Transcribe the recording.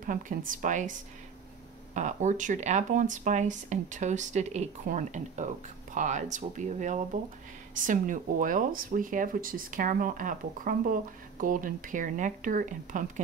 Pumpkin spice, orchard apple and spice, and toasted acorn and oak pods will be available. Some new oils we have, which is caramel apple crumble, golden pear nectar, and pumpkin.